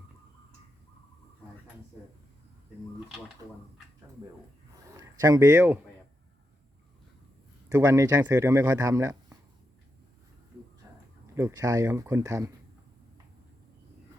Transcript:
ชายช่างเสิร์ชเป็นวิศวกร ช่างเบล ช่างเบล แบบ ทุกวันนี้ช่างเสิร์ชก็ไม่ค่อยทำแล้ว ลูกชาย ลูกชายครับคนทำ